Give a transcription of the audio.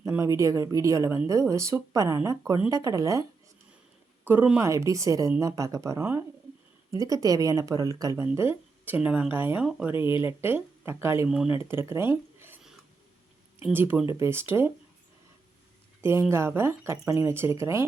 நம்ம வீடியோவில் வந்து ஒரு சூப்பரான கொண்டக்கடலை குருமா எப்படி செய்கிறதுன்னு தான் பார்க்க போகிறோம். இதுக்கு தேவையான பொருட்கள் வந்து சின்ன வெங்காயம் ஒரு 7-8, தக்காளி 3 எடுத்துருக்கிறேன், இஞ்சி பூண்டு பேஸ்ட்டு, தேங்காவை கட் பண்ணி வச்சுருக்கிறேன்.